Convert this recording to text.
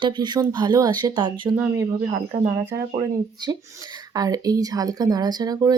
ভীষণ ভালো আসে, তার জন্য আমি এভাবে হালকা নাড়াচাড়া করে নিচ্ছি। আর এই হালকা নাড়াচাড়া করে।